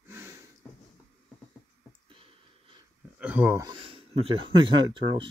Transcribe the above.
Oh, okay. We got turtle.